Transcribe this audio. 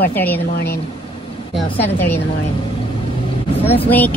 4:30 in the morning till 7:30 in the morning. So this week,